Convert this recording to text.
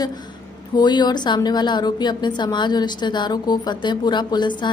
हुई और सामने वाला आरोपी अपने समाज और रिश्तेदारों को फतेहपुरा पुलिस थाने।